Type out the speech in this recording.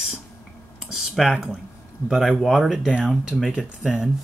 Spackling, but I watered it down to make it thin.